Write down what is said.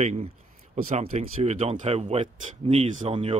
Or something, so you don't have wet knees on your